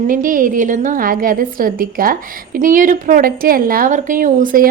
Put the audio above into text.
കണ്ണിന്റെ ഏരിയയിലൊന്നും ആകാതെ ശ്രദ്ധിക്കുക. പിന്നെ ഈ ഒരു പ്രോഡക്റ്റ് എല്ലാവർക്കും യൂസ് ചെയ്യാൻ